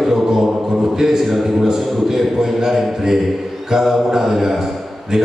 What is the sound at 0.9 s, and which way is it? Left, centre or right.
A man's voice, centre.